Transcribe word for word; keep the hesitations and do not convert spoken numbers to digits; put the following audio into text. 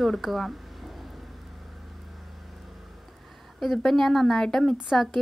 കൊടുക്കുക. ഇതിപ്പം ഞാൻ നന്നായിട്ട് മിക്സാക്കി.